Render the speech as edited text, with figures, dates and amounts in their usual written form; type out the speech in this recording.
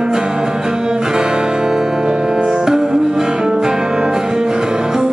(no speech)